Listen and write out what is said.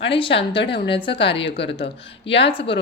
आणि शांत ठेवण्याचं कार्य करतं. याचबरोबर.